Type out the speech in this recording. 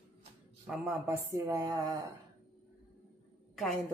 Mama Basira kind.